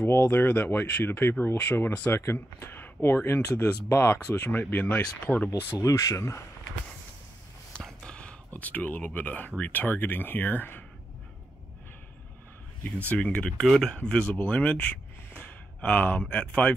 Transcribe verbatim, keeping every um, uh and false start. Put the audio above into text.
Wall there, that white sheet of paper will show in a second, or into this box, which might be a nice portable solution. Let's do a little bit of retargeting here. You can see we can get a good visible image. Um, at five